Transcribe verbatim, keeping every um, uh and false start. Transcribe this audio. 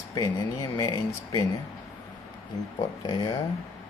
Spain. Ini made in Spain ya. Import saya.